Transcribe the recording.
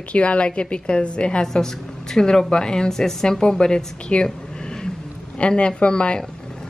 Cute. I like it because it has those two little buttons. It's simple, but it's cute. And then for my